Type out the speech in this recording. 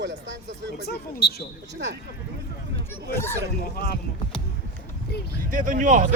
Коля, стань за свою Оце позицію. получок. Починай. Все одно гарно. Йди до нього.